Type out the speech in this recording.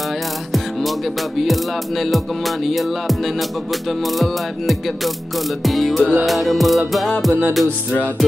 Moke bhabiye labh nai, lok maniye labh nai, napabo toi mola life neke dukh kola diwa. Tola aru mola bhabana dusra.